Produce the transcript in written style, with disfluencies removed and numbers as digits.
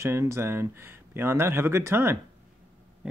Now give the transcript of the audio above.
And beyond that, have a good time.